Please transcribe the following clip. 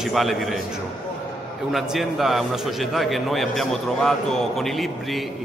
Municipale di Reggio. È un'azienda, una società che noi abbiamo trovato con i libri.